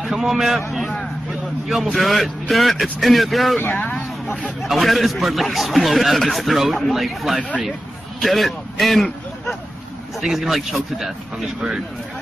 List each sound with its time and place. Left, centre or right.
0.0 s a man's voice: centre
1.9 s a man's voice: centre
3.7 s speech: left
4.6 s a man's voice: centre